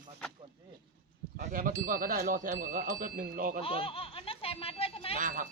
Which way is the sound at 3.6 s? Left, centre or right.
Left.